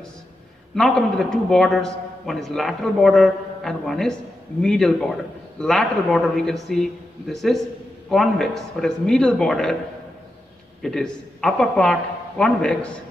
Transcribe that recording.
Now coming to the two borders, one is lateral border and one is medial border. Lateral border, we can see this is convex, whereas medial border, it is upper part convex.